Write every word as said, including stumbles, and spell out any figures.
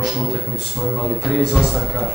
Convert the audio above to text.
Prošlu utakmicu smo imali tri izostanka.